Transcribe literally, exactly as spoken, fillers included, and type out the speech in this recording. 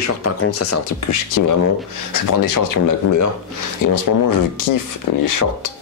Shorts, par contre, ça c'est un truc que je kiffe vraiment, c'est prendre des shorts qui ont de la couleur. Et en ce moment, je kiffe les shorts.